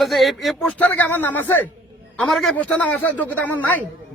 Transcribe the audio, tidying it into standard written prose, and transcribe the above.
যে এই পোস্টারে কি আমার নাম আছে? আমার কি পোস্টার নাম আসার যোগ্যতা আমার নাই?